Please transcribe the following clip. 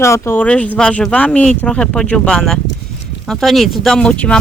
Tu ryż z warzywami i trochę podziubane. No to nic, w domu ci mam.